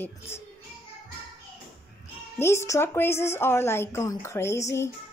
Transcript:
These truck races are like going crazy.